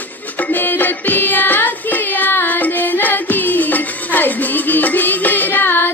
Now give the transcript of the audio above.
मेरे पिया की आने लगी, हाय भीगी भीगी रात।